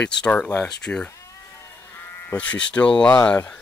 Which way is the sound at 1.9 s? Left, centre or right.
Left.